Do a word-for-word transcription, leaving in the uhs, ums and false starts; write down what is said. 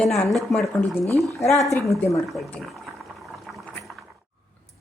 ಅನ್ನಕ್ಕೆ ಮಾಡ್ಕೊಂಡಿದ್ದೀನಿ, ರಾತ್ರಿಗೆ ಮುದ್ದೆ ಮಾಡ್ಕೊಳ್ತೀನಿ.